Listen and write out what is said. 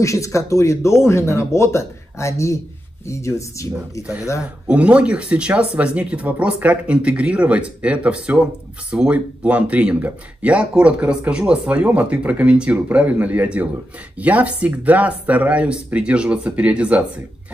Мышц, которые должен работать, они идет стимул. Да. И тогда... У многих сейчас возникнет вопрос, как интегрировать это все в свой план тренинга. Я коротко расскажу о своем, а ты прокомментируй, правильно ли я делаю. Я всегда стараюсь придерживаться периодизации.